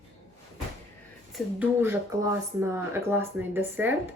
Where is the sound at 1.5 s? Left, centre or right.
Centre.